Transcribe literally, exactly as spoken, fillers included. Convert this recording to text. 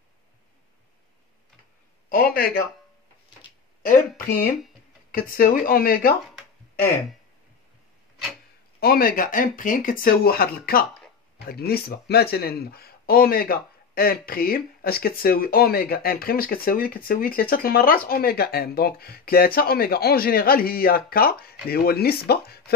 Oméga M prime كتساوي oméga M. Oméga M prime كتساوي واحد ال K، هاد النسبة. مثلا oméga M prime اش كتساوي؟ Oméga M prime اش كتساوي؟ كتساوي ثلاثة المرات oméga M. Donc ثلاثة oméga en général هي K اللي هو النسبة.